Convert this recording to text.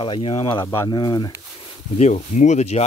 Lá, inhama, lá, banana, entendeu? Muda de